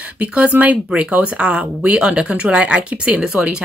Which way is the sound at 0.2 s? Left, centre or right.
Right.